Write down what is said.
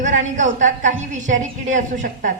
आणि गवतात काही विषारी किडे असू शकतात.